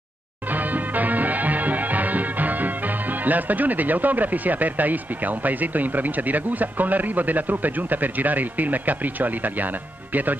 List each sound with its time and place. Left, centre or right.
0.5 s music: right